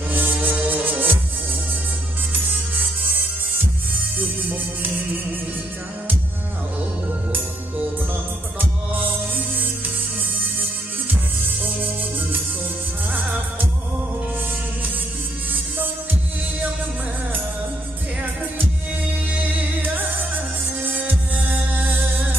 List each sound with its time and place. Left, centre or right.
0.1 s music: right
8.5 s music: right
13.1 s music: right
19.3 s music: right